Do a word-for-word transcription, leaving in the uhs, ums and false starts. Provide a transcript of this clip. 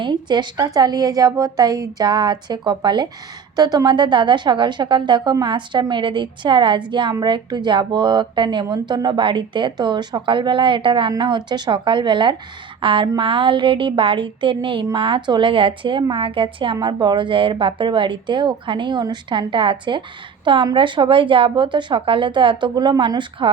চেষ্টা চালিয়ে যাব, তাই যা আছে কপালে। তো তোমাদের দাদা সকাল সকাল দেখো মাছটা মেরে দিচ্ছে। আর আজকে আমরা একটু যাব একটা নেমন্তন্ন বাড়িতে। তো সকালবেলা এটা রান্না হচ্ছে সকালবেলার। আর মা অলরেডি বাড়িতে নেই, মা চলে গেছে। মা গেছে আমার বড় জায়ের বাপের বাড়িতে, ওখানেই অনুষ্ঠানটা আছে। তো আমরা সবাই যাব। তো সকালে তো এতগুলো মানুষ খাওয়া।